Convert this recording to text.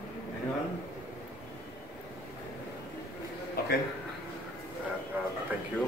Anyone? Okay. Thank you.